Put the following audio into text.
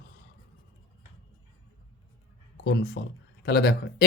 গুণফল। তাহলে দেখো।